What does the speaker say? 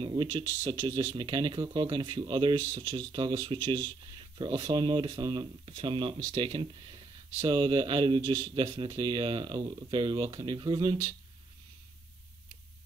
Widgets such as this mechanical cog and a few others such as toggle switches for offline mode, if I'm not mistaken. So the added widgets definitely a very welcome improvement.